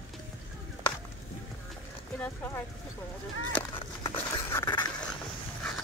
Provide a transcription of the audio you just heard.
You know, it's so hard to people.